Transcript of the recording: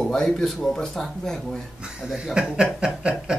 Aí o pessoal parece que estava com vergonha. Aí daqui a pouco.